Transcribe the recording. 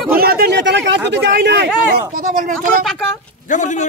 তোমাদের নেতারা কাজ করতে যায় নাই। কথা বলবেন, টাকা।